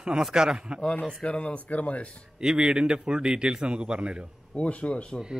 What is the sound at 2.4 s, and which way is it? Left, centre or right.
A man's voice, centre.